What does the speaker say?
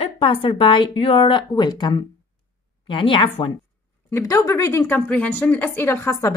A passerby, you're welcome، يعني عفوا. نبداو بال reading comprehension، الأسئلة الخاصة.